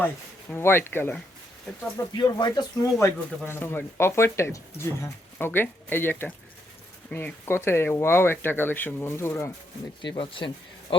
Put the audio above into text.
White colour. এটা আপনার pure white, snow white বলতে পারেন আপনি। Off white type. জি হ্যাঁ। ওকে, এই যে একটা নিয়ে কোথায়, ওয়াও একটা কালেকশন বন্ধুরা, দেখতেই পাচ্ছেন।